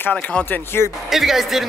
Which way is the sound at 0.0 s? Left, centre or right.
Centre.